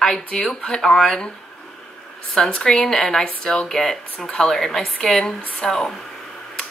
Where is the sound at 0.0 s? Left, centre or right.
Centre.